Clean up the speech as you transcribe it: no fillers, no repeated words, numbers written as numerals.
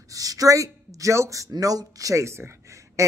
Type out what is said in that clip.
Straight jokes, no chaser.